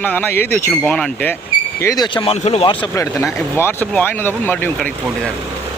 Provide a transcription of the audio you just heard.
ஆனால் எழுதி வச்சுன்னு போங்கண்ணான்ட்டு எழுதி வச்சோமான்னு சொல்லி வாட்ஸ்அப்பில் எடுத்தேன். இப்போ வாட்ஸ்அப்பில் வாங்கிட்டு வந்தப்போ மறுபடியும் கடைக்கு போக வேண்டியதாக இருக்குது.